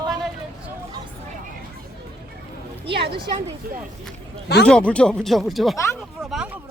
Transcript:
你俩都想得走。 물지 마, 물지 마, 물지 마, 물지 마. 망고 불어, 망고 불어.